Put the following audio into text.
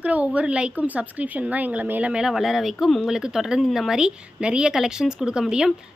ஒவ்வொரு லைக்கும் சப்ஸ்கிரிப்ஷன் தான் எங்களை மேலே மேலே வளர வைக்கும். உங்களுக்கு தொடர்ந்து இந்த மாதிரி நிறைய கலெக்ஷன்ஸ் கொடுக்க முடியும்.